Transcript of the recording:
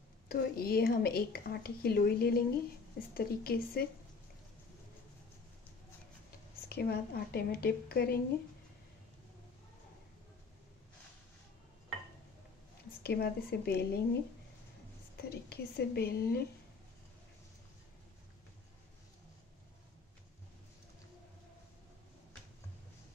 तो ये हम एक आटे की लोई ले लेंगे इस तरीके से। इसके बाद आटे में डिप करेंगे। इसके बाद इसे बेलेंगे, इस तरीके से बेल लें।